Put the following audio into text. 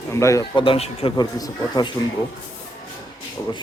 আমরা প্রধান শিক্ষকের কিছু কথা শুনবো অবশ্যই।